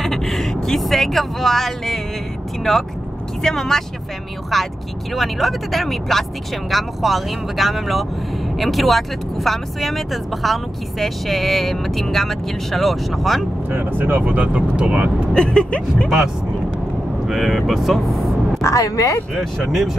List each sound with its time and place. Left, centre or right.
0.0 s vehicle: centre
0.7 s speech: centre
13.7 s speech: right
15.3 s speech: centre
17.3 s speech: centre
18.6 s speech: left
19.6 s speech: centre